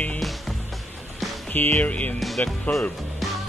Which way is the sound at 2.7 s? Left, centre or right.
Left.